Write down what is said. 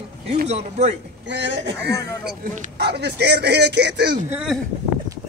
He was on the break. Man, I'd have been scared of the Hellcat too.